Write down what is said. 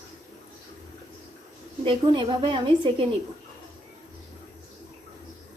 দেখুন, এভাবে আমি সেকে নিব।